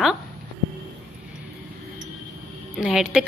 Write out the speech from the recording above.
நான் எடுத்து